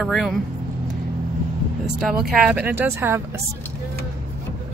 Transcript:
Room. This double cab, and it does have a